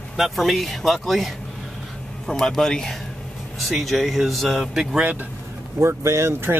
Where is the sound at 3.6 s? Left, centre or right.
Centre.